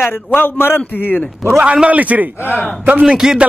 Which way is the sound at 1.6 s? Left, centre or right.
Right.